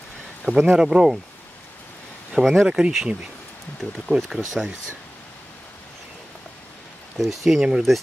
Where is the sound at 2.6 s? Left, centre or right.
Centre.